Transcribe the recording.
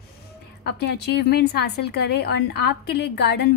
अपने अचीवमेंट्स हासिल करें और आपके लिए गार्डन।